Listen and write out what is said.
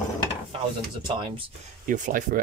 thousands of times, you'll fly through it.